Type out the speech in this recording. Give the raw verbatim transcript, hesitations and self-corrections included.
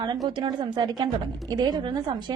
നാടൻ പോത്തിനോട് സംസാരിക്കാൻ തുടങ്ങി. ഇതേ തുടർന്ന് സംശയം.